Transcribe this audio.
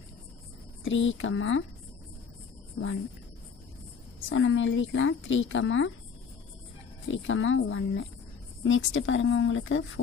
3, 1. So நம்ம எழுதிக்கலாம் 3, 3, 1. Next பாருங்கள், உங்களுக்கு.